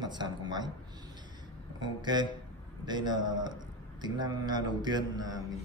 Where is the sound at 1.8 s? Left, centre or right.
Centre.